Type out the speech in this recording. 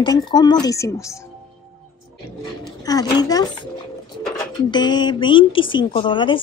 Sienten comodísimos. Adidas de 25 dólares.